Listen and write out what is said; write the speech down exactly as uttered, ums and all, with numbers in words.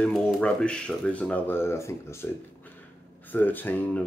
More rubbish. So there's another, I think I said thirteen of.